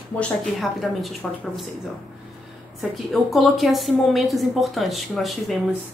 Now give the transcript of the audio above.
Vou mostrar aqui rapidamente as fotos pra vocês, ó. Isso aqui, eu coloquei assim momentos importantes que nós tivemos.